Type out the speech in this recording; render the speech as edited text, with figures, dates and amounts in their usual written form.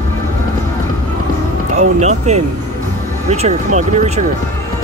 Oh, nothing. Retrigger, come on, give me a retrigger.